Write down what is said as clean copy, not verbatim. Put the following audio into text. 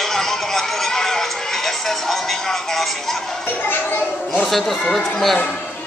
ମାନଙ୍କ ମଧ୍ୟରୁ ଜଣେ ହେଉଛନ୍ତି SS ଆଉ 2 ଜଣ ଗଣଶିକ୍ଷକ। ମୋର ସହିତ ସରୋଜ କୁମାର।